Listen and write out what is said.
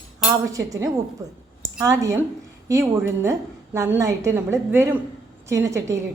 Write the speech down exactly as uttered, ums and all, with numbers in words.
ആവശ്യത്തിന് ഉപ്പ്. ആദ്യം ഈ ഉഴുന്ന് നന്നായിട്ട് നമ്മൾ വെറും ചീനച്ചട്ടിയിൽ.